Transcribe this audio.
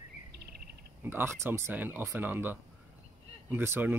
Und achtsam sein aufeinander. Und wir sollen